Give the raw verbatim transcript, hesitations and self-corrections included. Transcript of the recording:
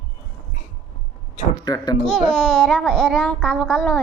ছোট্ট একটা নৌকা। কি রে, এরা এরকম কালো কালো।